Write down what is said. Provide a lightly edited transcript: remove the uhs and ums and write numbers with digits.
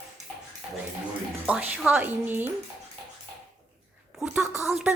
Aşağı inin. Burada kaldı.